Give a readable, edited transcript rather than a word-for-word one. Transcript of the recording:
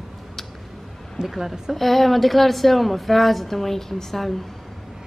Declaração? É, uma declaração, uma frase também, quem sabe.